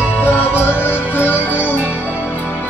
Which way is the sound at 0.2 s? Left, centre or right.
Left.